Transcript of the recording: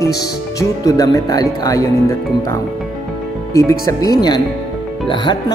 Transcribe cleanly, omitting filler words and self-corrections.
Is due to the metallic ion in that compound. Ibig sabihin yan, lahat ng